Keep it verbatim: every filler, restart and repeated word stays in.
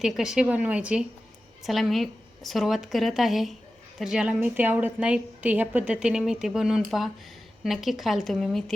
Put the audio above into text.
ते कसे बनवायची, चला मी सुरुवात करत आहे. तर ज्याला मेथी आवडत नाही ते ह्या पद्धतीने मेथी बनवून पहा, नक्की खाल तुम्ही मेथी.